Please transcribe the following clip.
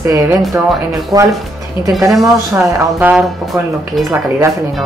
Evento en el cual intentaremos ahondar un poco en lo que es la calidad y la innovación.